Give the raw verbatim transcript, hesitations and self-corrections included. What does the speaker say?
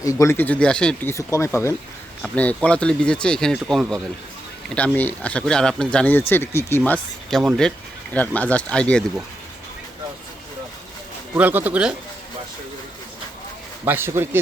এই গলিতে যদি আসেন একটু কিছু কমে পাবেন। আপনি কলাতলি বিচের চেয়ে এখানে একটু কমে পাবেন, এটা আমি আশা করি। আর আপনি জানিয়ে যাচ্ছে এটা কী কী মাছ, কেমন রেট, এটা জাস্ট আইডিয়া দিব। কুড়াল কত করে? বাইশশো করে।